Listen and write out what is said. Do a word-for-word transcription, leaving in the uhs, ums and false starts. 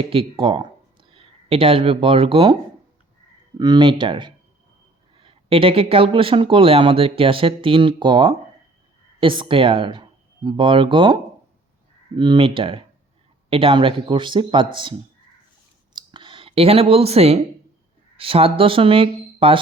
কি ক, এটা আসবে বর্গ মিটার। এটাকে ক্যালকুলেশন করলে আমাদের কি আসে? তিন ক স্কোয়ার বর্গ মিটার। এটা আমরা কি করছি? পাচ্ছি। এখানে বলছে সাত দশমিক পাঁচ।